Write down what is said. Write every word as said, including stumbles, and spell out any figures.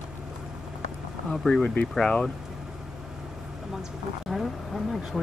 Aubrey would be proud. Amongst people. I, I'm actually.